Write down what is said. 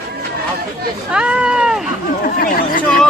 아.